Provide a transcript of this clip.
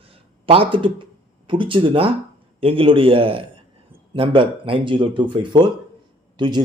பார்த்துட்டு பிடிச்சதுன்னா எங்களுடைய நம்பர் 9025420.